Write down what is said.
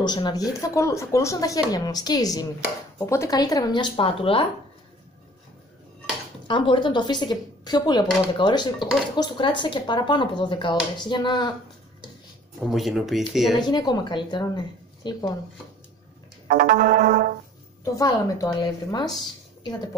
Μπορούσε να βγει, γιατί θα κολλούσαν τα χέρια μας και η ζύμη. Οπότε καλύτερα με μια σπάτουλα. Αν μπορείτε να το αφήσετε και πιο πολύ από 12 ώρες, εγώ ευτυχώς το κράτησα και παραπάνω από 12 ώρες για να ομογενοποιηθεί, για να γίνει ακόμα καλύτερο, ναι. Λοιπόν, το βάλαμε το αλεύρι μας. Είδατε.